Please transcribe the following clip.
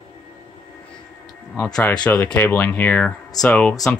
I'll try to show the cabling here. So some